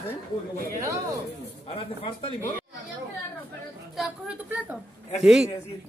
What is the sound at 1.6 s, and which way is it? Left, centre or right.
Speech, left.